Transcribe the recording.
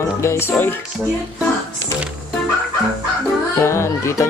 Guys, oy. Yan, kita.